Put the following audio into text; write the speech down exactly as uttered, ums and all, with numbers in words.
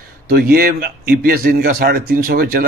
तो ये E P S इनका साढ़े तीन सौ पे चला।